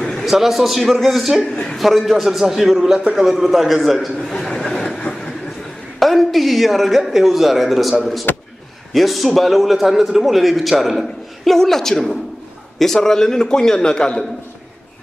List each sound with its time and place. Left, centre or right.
0.2 s a man's voice: centre
1.5 s speech: centre
1.8 s a man's voice: centre
4.3 s chuckle: centre
4.6 s vehicle: centre
5.9 s a man's voice: centre